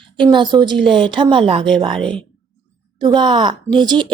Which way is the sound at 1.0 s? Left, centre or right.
Right.